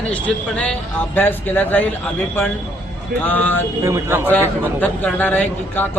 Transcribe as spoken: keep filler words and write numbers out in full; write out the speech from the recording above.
निश्चितपणे अभ्यास केला जाईल. आम्ही पण अ, त्याचं मंथन करणार आहे की का.